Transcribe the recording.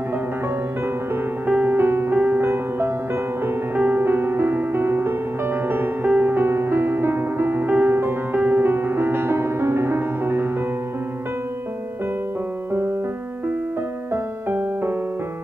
(no speech)